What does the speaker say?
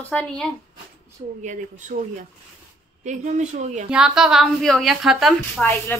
ऐसा नहीं है, सो गया, देखो सो गया, देख रहे हो मैं सो गया। यहाँ का काम भी हो गया खत्म। भाई के लिए।